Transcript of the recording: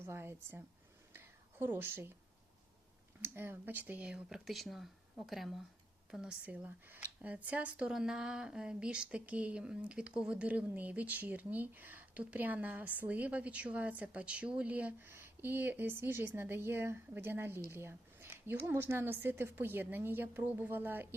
Відчувається. Хороший. Бачите, я його практично окремо поносила. Ця сторона більш такий квітково-деревний, вечірній. Тут пряна слива відчувається, пачулі, і свіжість надає водяна лілія. Його можна носити в поєднанні, я пробувала.